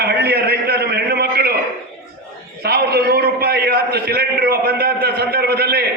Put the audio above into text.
ಹಳ್ಳಿಯ ರೈತ ನಮ್ಮ ಹೆಣ್ಣು ಮಕ್ಕಳು 1100 ರೂಪಾಯಿ 10 ಸಿಲಿಂಡರ್ ಬಂದಂತ ಸಂದರ್ಭದಲ್ಲಿ.